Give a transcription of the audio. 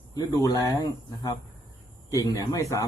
ฤดูแล้งนะครับ กิ่งเนี่ยไม่สา